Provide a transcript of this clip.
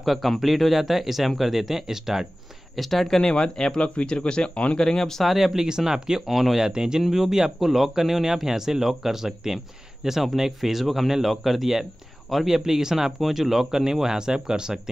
आपका कंप्लीट हो जाता है। इसे हम कर देते हैं स्टार्ट। स्टार्ट करने के बाद app lock feature को इसे ऑन करेंगे। अब सारे एप्लीकेशन आपके ऑन हो जाते हैं। जिन भी आपको लॉक करने उन्हें आप यहाँ से लॉक कर सकते हैं। जैसे अपना एक फेसबुक हमने लॉक कर दिया है, और भी एप्लीकेशन आपको जो लॉक करने हैं वो यहाँ से आप कर सकते हैं।